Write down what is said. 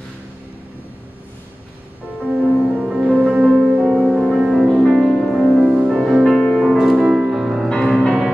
(no speech)